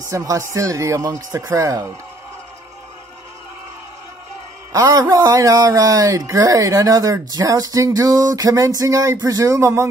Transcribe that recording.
Some hostility amongst the crowd. Alright, great. Another jousting duel commencing, I presume, among